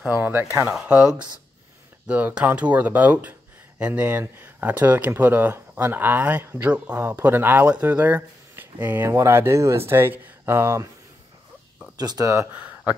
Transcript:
that kind of hugs the contour of the boat. And then I took and put an eyelet through there. And what I do is take just a